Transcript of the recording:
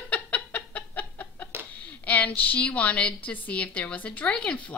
And she wanted to see if there was a dragonfly.